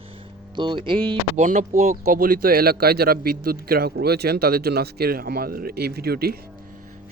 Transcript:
তো এই বন্যা কবলিত এলাকায় যারা বিদ্যুৎ গ্রাহক রয়েছেন তাদের জন্য আজকের আমার এই ভিডিওটি।